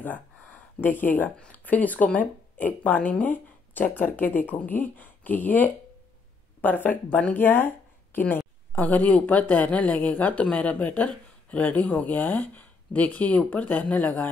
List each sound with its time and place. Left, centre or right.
0.0 s gasp: left
1.4 s speech: left
7.4 s speech: left